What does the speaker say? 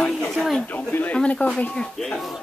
What are you doing? I'm gonna go over here.